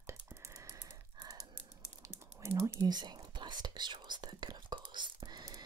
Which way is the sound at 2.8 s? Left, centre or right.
Right.